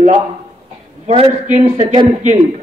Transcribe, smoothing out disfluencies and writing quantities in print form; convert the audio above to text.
La, First King, Second King.